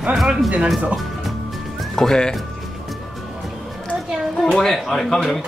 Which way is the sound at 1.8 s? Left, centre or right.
Centre.